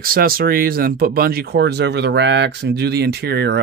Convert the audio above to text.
Accessories and put bungee cords over the racks and do the interior.